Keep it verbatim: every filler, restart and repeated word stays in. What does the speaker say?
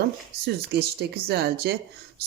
Süzgeçte güzelce.